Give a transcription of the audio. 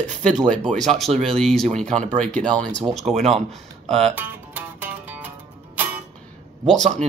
Fiddly, but it's actually really easy when you kind of break it down into what's going on. What's happening